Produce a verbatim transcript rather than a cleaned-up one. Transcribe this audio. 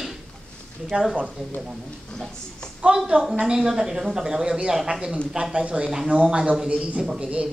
Ricardo Portes, Conto una anécdota que yo nunca me la voy a olvidar, aparte me encanta eso del anómalo que le dice, porque.